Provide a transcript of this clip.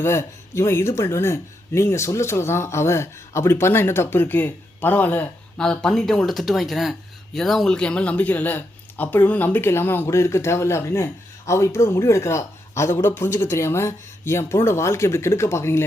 இவன் இது பண்ணிடுவேன்னு நீங்கள் சொல்ல சொல்ல தான் அவள் அப்படி பண்ணால் என்ன தப்பு இருக்குது, பரவாயில்ல நான் அதை பண்ணிவிட்டு உங்கள்கிட்ட திட்டு வாங்கிக்கிறேன், இதான் உங்களுக்கு என் மேலே நம்பிக்கை இல்லை, அப்படி ஒன்றும் நம்பிக்கை இல்லாமல் அவங்க கூட இருக்க தேவையில்லை அப்படின்னு அவள் இப்படி ஒரு முடிவு எடுக்கிறா. அதை கூட புரிஞ்சுக்க தெரியாமல் என் பொண்ணோட வாழ்க்கை இப்படி கெடுக்க பார்க்குறீங்களே.